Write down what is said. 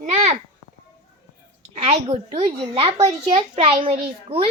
Naam. I go to Jilla Parishad Primary School.